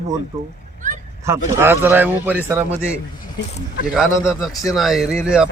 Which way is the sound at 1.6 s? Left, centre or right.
Centre.